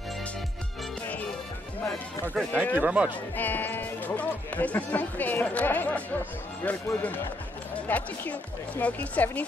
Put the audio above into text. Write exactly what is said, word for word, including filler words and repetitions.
Oh, great. Thank you very much. And this is my favorite. We got a quiz in. That's a cute Smoky seventy.